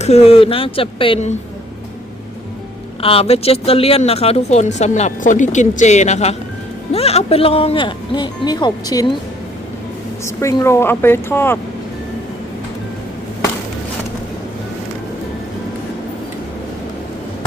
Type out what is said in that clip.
คือน่าจะเป็น vegetarian นะคะทุกคนสำหรับคนที่กินเจนะคะ น่าเอาไปลองอ่ะ นี่มี6ชิ้น spring roll เอาไปทอด